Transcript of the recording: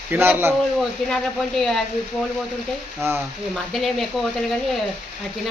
కినార్ల. Pole కినార్ల పొంటి అవి pole పోతుంటాయి. ఈ మధ్యలో ఏమి ఎక్కువ పోతాయి కానీ ఆ.